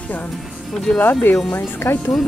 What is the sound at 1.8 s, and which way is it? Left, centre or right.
Speech, left.